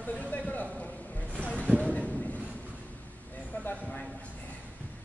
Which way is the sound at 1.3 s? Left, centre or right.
Right.